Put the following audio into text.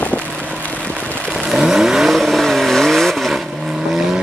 (no speech)